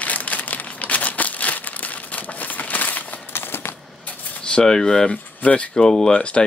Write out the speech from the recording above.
So vertical